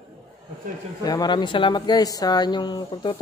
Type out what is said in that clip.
Kaya maraming salamat guys sa inyong pagtutok.